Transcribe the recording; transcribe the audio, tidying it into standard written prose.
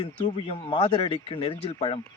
தூவியும் மாதரடிக்கு நெருஞ்சில் பழம்.